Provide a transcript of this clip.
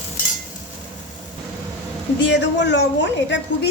দিয়ে দেবো লবণ। এটা খুবই